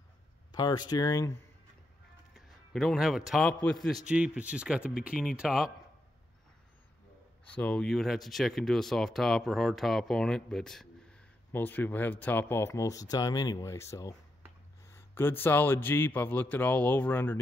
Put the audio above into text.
Power steering. We don't have a top with this Jeep. It's just got the bikini top. So you would have to check and do a soft top or hard top on it, but most people have the top off most of the time anyway. So good solid Jeep. I've looked it all over underneath.